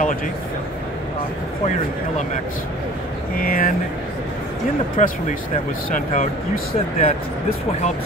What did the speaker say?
Acquiring ElemX. And in the press release that was sent out, you said that this will help